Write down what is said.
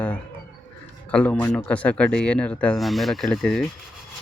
ಕಲ್ಲು ಮಣ್ಣು ಕಸ ಕಡ್ಡಿ ಏನಿರುತ್ತೆ ಅದನ್ನು ಮೇಲೆ ಕೆಳಿತಿದ್ವಿ.